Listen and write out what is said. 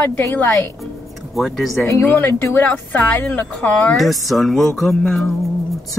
Daylight. What does that mean? And you want to do it outside in the car? The sun will come out.